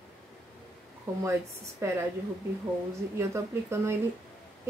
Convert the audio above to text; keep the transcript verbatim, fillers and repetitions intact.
Como é de se esperar de Ruby Rose. E eu tô aplicando ele.